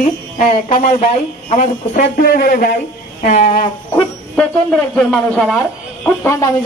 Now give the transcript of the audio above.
কামাল ভাই আমার শ্রদ্ধেয় বড় ভাই, খুব পছন্দের একজন মানুষ আমার, খুব ঠান্ডা। আমি।